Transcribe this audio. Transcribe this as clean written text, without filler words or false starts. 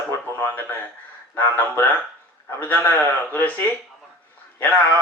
Support பண்ணுவாங்கன்னு நான் நம்புகிறேன். அப்படி தானே குரேசி? ஏன்னா.